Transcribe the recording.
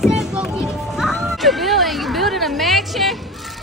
What you building? You building a mansion?